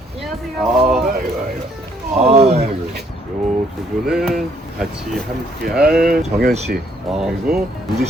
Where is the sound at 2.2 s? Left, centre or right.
Centre.